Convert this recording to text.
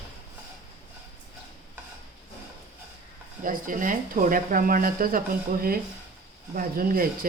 जास्त नाही, थोड्या प्रमाणातच आपण पोहे भाजून घ्यायचे.